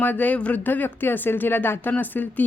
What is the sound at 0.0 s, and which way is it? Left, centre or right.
A woman's voice, left.